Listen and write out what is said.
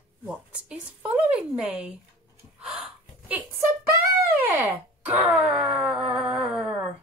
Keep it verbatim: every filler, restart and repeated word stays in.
What is following me? It's a bear! Grrrr!